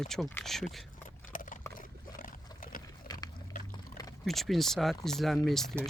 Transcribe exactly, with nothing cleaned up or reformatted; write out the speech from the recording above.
Çok düşük. üç bin saat izlenme istiyor.